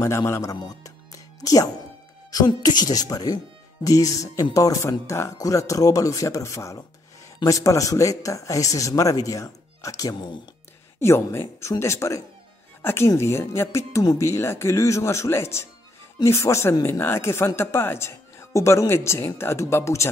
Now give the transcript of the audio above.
Madama la Marmòta. Diau, son tuchi desparù, ditz un pa orfantà quora tròba lo fià per falo, ma es pas la soleta a èsser esmaravilhaa aquí amont. I òmes son desparù. Aquí en vir n'i a pi d'tomobila que luson al solelh, ni fòrça de menaa que fan tapatge, o baron ed gent adobà bòcha.